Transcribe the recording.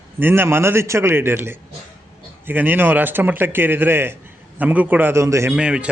ನಿನ್ನ ಮನದಿಚ್ಛೆಗಳು ಈಡೇರಲಿ. ಈಗ ನೀನು ರಾಷ್ಟ್ರಮಟ್ಟಕ್ಕೆ ಏರಿದರೆ ನಮಗೂ ಕೂಡ ಅದೊಂದು ಹೆಮ್ಮೆಯ ವಿಚಾರ.